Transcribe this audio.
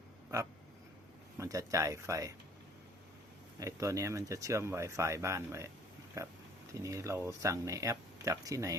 ปั๊บ มันจะจ่ายไฟ ไอตัวนี้มันจะเชื่อม Wi-Fi บ้านไว้ครับ ทีนี้เราสั่งในแอปจากที่ไหน